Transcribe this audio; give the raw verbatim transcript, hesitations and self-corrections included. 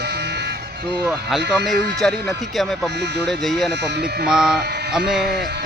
તો હાલ તો અમે એવું વિચાર્યું નથી કે અમે પબ્લિક જોડે જઈએ અને પબ્લિકમાં અમે.